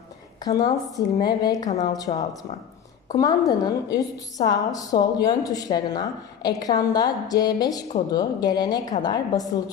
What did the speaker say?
Kanal silme ve kanal çoğaltma. Kumandanın üst, sağ, sol yön tuşlarına ekranda C5 kodu gelene kadar basılı.